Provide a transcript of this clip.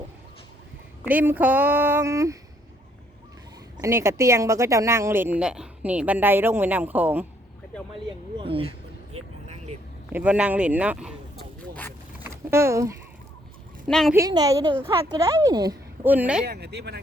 ริมคลอง อันนี้ก็เตียงบ่ก็เจ้านั่งเล่นแหละนี่บันไดลงไปน้ำคลอง เขาเจ้ามาเลี้ยงง่วงเนี่ยมันเฮ็ดหมองนั่งเล่น เป็นบ่นั่งเล่นเนาะ เออเอาง่วงเลย เออ นั่งพิงแดดอยู่นี่ก็คักก็ได้นี่อุ่นเด้ เลี้ยงไอ้ที่มัน